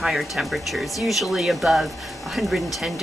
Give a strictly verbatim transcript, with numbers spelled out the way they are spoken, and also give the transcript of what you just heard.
Higher temperatures, usually above a hundred and ten.